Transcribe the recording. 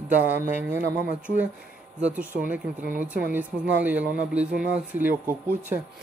Da me njena mama čuje, zato što u nekim trenucima nismo znali je li ona blizu nas ili oko kuće.